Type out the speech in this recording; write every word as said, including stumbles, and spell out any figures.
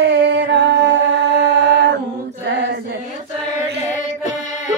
ऊंचे से चढ़ के।